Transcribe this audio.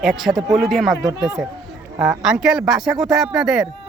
একসাথে পলু দিয়ে মাছ ধরতেছে। আঙ্কেল, বাসা কোথায় আপনাদের?